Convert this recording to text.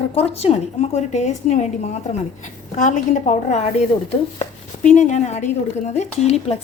കുറച്ച് മതി, നമുക്കൊരു ടേസ്റ്റിന് വേണ്ടി മാത്രം മതി. ഗാർലിക്കിന്റെ പൗഡർ ആഡ് ചെയ്ത് കൊടുത്തു. പിന്നെ ഞാൻ ആഡ് ചെയ്ത് കൊടുക്കുന്നത് ചില്ലി.